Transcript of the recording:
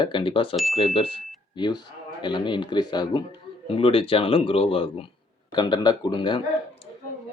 கண்டிப்பாக subscribers, views எல்லாமே increase ஆகும். உங்களுடைய சேனலும் க்ரோ ஆகும். கண்டென்ட்டாக கொடுங்க.